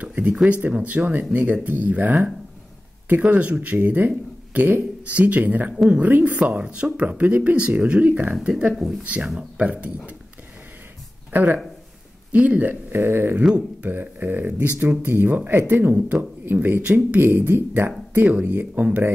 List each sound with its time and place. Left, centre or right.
0.0 s a sound: right
0.5 s speech: right
8.7 s speech: centre
9.6 s speech: right
11.3 s speech: right